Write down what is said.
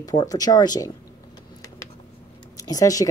port for charging. It says you